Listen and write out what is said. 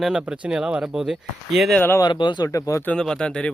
என்னென்ன பிரச்சனையெல்லாம் வரப்போகுது, ஏது எதெல்லாம் வரப்போகுதுன்னு சொல்லிட்டு பொறுத்து வந்து பார்த்தா தெரியும்.